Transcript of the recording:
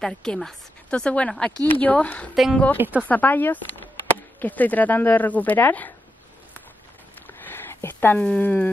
Quemas. Entonces, bueno, aquí yo tengo estos zapallos que estoy tratando de recuperar. Están